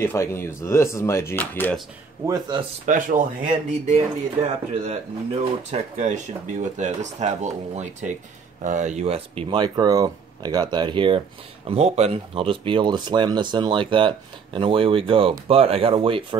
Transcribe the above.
If I can use this as my GPS with a special handy dandy adapter that no tech guy should be with that. This tablet will only take USB micro. I got that here. I'm hoping I'll just be able to slam this in like that and away we go. But I gotta wait for